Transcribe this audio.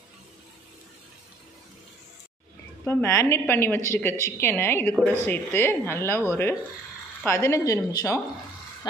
இப்போ மேரினேட் பண்ணி வச்சுருக்க சிக்கனை இது கூட சேர்த்து நல்லா ஒரு 15 நிமிஷம்.